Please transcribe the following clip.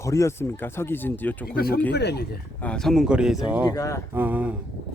거리였습니까? 서귀진지 이쪽 이거 골목이? 섬거리 이게. 아, 서문거리에서. 여기가. 어.